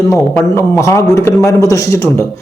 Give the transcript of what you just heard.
എന്നോ പണ്ട് മഹാഗുരുക്കന്മാരും പ്രതിഷ്ഠിച്ചിട്ടുണ്ട്.